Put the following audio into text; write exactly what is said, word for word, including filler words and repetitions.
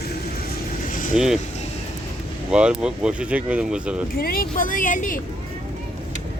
İyi. Bari bo- boşa çekmedim bu sefer. Günün ilk balığı geldi.